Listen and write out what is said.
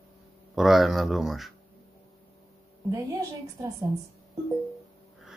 Правильно думаешь. Да я же экстрасенс.